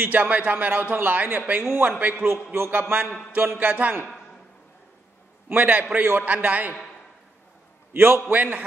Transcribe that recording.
ที่จะไม่ทำให้เราทั้งหลายเนี่ยไปง่วนไปคลุกอยู่กับมันจนกระทั่ง ไม่ได้ประโยชน์อันใด ยกเว้น